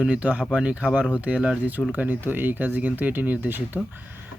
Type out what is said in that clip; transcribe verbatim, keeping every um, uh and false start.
জনিত হাঁপানি, খাবার হতে অ্যালার্জি, চুলকানি, তো এই কাজে কিন্তু এটি নির্দেশিত।